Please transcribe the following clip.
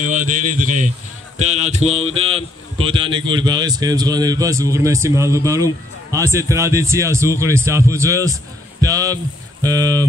დღევანდელი დღე და რა თქმა უნდა ბოტანიკური ბაღის ხელმძღვანელობას უღრმესი მადლობა, რომ ასე ტრადიციას უყრის საფუძველს და.